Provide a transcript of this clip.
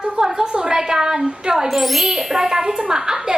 ทุกคนเข้าสู่รายการ Droid Daily รายการที่จะมาอัปเดต